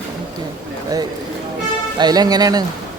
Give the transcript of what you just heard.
Okay, അതിലെങ്ങനെയാണ്?